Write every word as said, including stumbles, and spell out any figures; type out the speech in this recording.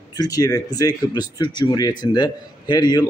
Türkiye ve Kuzey Kıbrıs Türk Cumhuriyeti'nde her yıl.